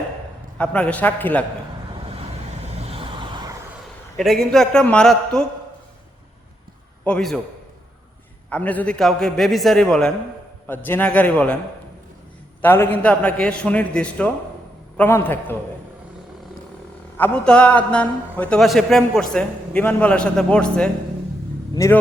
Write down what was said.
আপনাকে সাক্ষী লাগবে। এটা কিন্তু একটা মারাত্মক অভিযোগ। আপনি যদি কাউকে বেবিচারী বলেন বা জেনাকারী বলেন, তাহলে কিন্তু আপনাকে সুনির্দিষ্ট প্রমাণ থাকতে হবে। আবু তাহা আদনান হয়তোবা সে প্রেম করছে, বিমানবালার সাথে বসছে, নীরব।